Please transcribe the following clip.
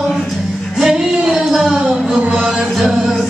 Ain't in love with what it does.